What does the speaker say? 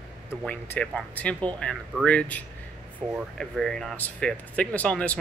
The wingtip on the temple and the bridge for a very nice fit. The thickness on this one